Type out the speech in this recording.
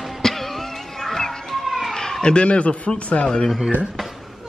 And then there's a fruit salad in here.